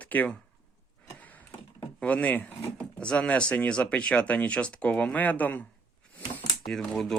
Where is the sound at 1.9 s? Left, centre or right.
Centre.